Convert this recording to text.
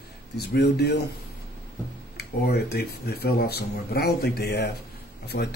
These real deal, or if they fell off somewhere. But I don't think they have. I feel like